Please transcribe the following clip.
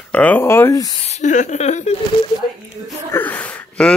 Oh shit. Not you.